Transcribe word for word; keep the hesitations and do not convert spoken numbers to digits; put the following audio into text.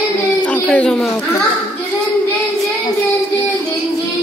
Okay.